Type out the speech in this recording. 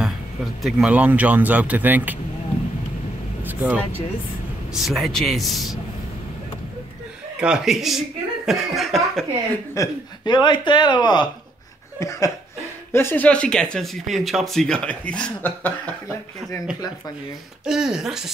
Got to dig my long johns out, I think. Yeah. Let's go. Sledges. Sledges. Guys. You're gonna take your back in. You right there or what? This is what she gets when she's being chopsy, guys. You're lucky I didn't fluff on you. Ugh, that's a